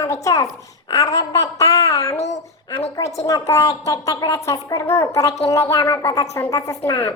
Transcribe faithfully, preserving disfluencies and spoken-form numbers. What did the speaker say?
দেখছস? আরে বেটা, আমি আমি কইছি না তোরা একটা একটা করে শেষ করবো, তোরা কি লাগে আমার কথা শুনতাছিস না?